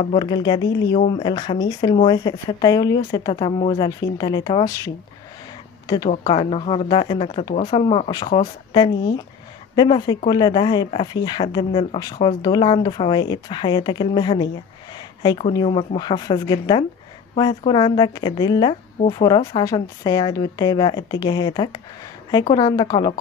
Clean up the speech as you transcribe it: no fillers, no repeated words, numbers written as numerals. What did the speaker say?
برج الجدي ليوم الخميس الموافق 6 يوليو 6 تموز 2023. تتوقع النهاردة انك تتواصل مع أشخاص تانيين، بما في كل ده هيبقى في حد من الأشخاص دول عنده فوائد في حياتك المهنية. هيكون يومك محفز جدا، وهتكون عندك أدلة وفرص عشان تساعد وتتابع اتجاهاتك. هيكون عندك علاقات.